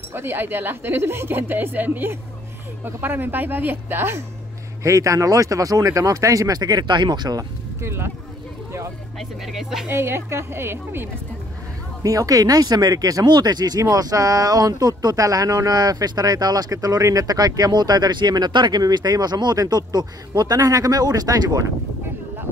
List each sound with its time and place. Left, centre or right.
0.1 s speech: right
4.8 s speech: right
7.8 s a woman's voice: right
9.2 s speech: centre
9.8 s a woman's voice: right
12.0 s speech: right